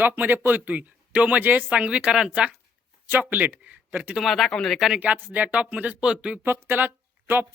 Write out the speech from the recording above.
टॉपमध्ये पळतोय तो म्हणजे सांगवीकरांचा चॉकलेट. तर ती तुम्हाला दाखवणार आहे, कारण की आता सध्या टॉपमध्येच पळतोय, फक्त त्याला टॉप.